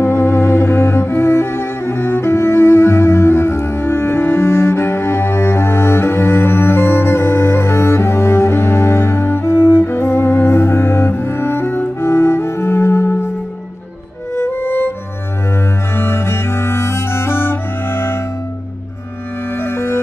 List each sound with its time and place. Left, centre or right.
0.0 s cello: left
14.3 s music: left
15.9 s music: left
19.5 s music: left